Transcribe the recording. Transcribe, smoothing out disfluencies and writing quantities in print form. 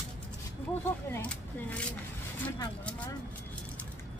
ผู้ทุบอยู่ไหน ในนั้น มันหักหมดแล้วมั้ง